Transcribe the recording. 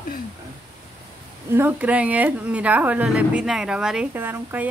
No creen eso. Mira, solo les vine a grabar y quedaron callados.